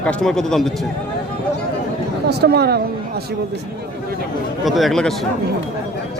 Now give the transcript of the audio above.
Customer কত দাম দিচ্ছে? কাস্টমার এখন 80 বলতেছে। কত? 1,80,000।